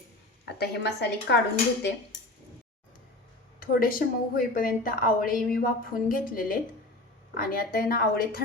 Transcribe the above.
आता हे मसाले काढून घेते. थोडेसे मऊ होईपर्यंत आवळे मी वाफवून घेतलेले आहेत आणि आता आहे ना आवळे थंड.